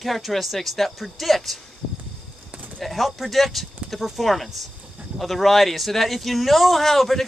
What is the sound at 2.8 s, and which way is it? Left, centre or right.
Speech, centre.